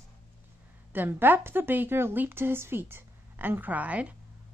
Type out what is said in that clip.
Then Bep the baker leaped to his feet and cried,